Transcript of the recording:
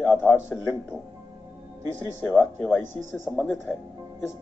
आधार से लिंक्ड हो। तीसरी सेवा KYC से संबंधित है। इस।